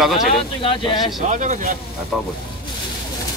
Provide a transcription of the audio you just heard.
来个一个，谢谢。来倒过来。